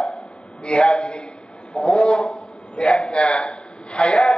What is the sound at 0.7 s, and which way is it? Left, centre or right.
A man's voice, left.